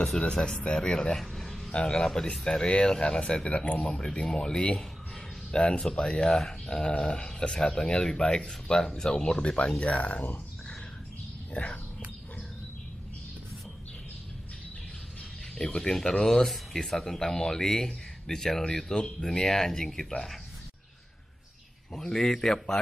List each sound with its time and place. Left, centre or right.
0.0 s speech: centre
1.2 s a sound: centre
1.7 s speech: left
11.5 s speech: left
15.5 s speech: centre
21.9 s speech: centre